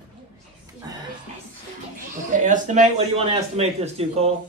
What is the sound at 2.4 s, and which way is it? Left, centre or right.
A man's voice, right.